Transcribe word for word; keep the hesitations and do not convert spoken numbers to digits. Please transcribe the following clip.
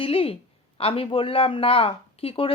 দিলি? আমি বললাম, না, কি করে।